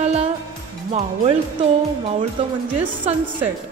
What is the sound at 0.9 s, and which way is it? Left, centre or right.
Speech, right.